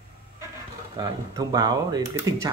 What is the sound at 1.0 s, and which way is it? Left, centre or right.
Speech, centre.